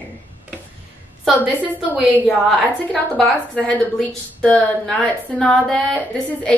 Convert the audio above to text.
So this is the wig, y'all. I took it out the box because I had to bleach the knots and all that. This is a